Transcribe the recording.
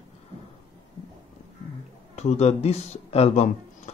to this album.